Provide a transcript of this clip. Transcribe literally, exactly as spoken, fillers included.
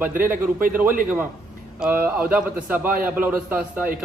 به درې لکه روپۍ در ولېږم او دا به ته سبا یا بله ورځ تاسو ته.